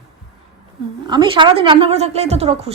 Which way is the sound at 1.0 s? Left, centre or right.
Centre.